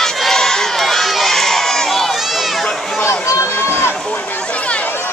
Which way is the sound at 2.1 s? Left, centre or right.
Centre.